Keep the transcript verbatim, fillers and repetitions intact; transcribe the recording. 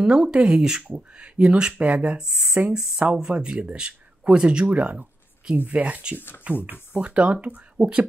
Não ter risco e nos pega sem salva-vidas. Coisa de Urano, que inverte tudo. Portanto, o que